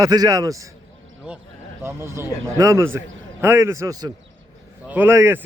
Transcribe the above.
Satacağımız. Yok, damızlık onlar. Namızlık. Hayırlısı olsun. Kolay gelsin.